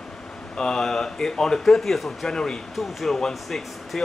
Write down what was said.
On the 30th of January 2016 till